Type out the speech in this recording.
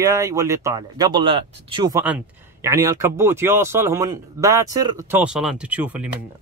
جاي واللي طالع قبل لا تشوفه انت، يعني الكبوت يوصل هم باتر توصل انت تشوف اللي منه.